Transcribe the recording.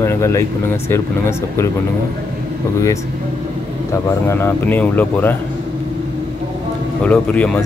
எனக்கு லைக் பண்ணுங்கள், ஷேர் பண்ணுங்கள், சப்ஸ்கிரைப் பண்ணுங்கள். ஓகே கேஸ், பாருங்கள், நான் பின்னையும் உள்ளே போகிறேன். அவ்வளோ பெரிய.